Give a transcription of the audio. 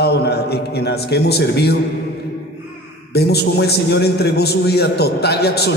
En las que hemos servido, vemos cómo el Señor entregó su vida total y absoluta.